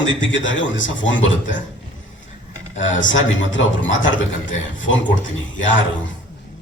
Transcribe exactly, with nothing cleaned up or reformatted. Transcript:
ಇದ್ದಕ್ಕಿದ್ದಾಗೆ ಒಂದು ದಿವಸ ಫೋನ್ ಬರುತ್ತೆ. "ಸರ್, ನಿಮ್ಮ ಹತ್ರ ಒಬ್ರು ಮಾತಾಡ್ಬೇಕಂತೆ, ಫೋನ್ ಕೊಡ್ತೀನಿ." ಯಾರು?